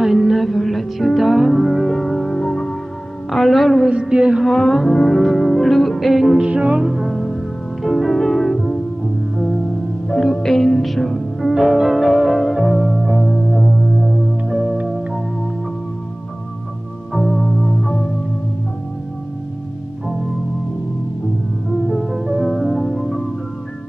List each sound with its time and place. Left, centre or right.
0.0 s music: centre
3.9 s music: centre
4.4 s music: centre
6.3 s music: right
7.0 s music: centre
10.0 s music: centre
11.5 s music: centre
17.1 s music: centre
21.7 s music: centre
22.1 s music: centre